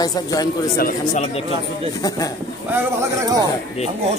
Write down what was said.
সাহেব জয়েন করেছেন এখানে। সালাদ।